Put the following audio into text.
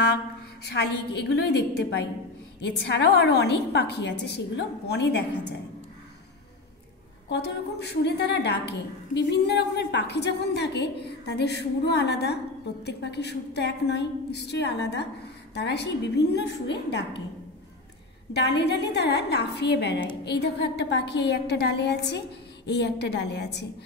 শালিক এগুলোই দেখতে পাই। এছাড়াও আরও অনেক পাখি আছে, সেগুলো বনে দেখা যায়। কত রকম সুরে তারা ডাকে। বিভিন্ন রকমের পাখি যখন থাকে তাদের সুরও আলাদা। প্রত্যেক পাখির সুর তো এক নয়, নিশ্চয়ই আলাদা। তারা সেই বিভিন্ন সুরে ডাকে। ডালে ডালে তারা লাফিয়ে বেড়ায়। এই দেখো একটা পাখি এই একটা ডালে আছে, এই একটা ডালে আছে।